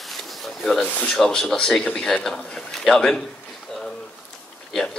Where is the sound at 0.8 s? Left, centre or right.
Left.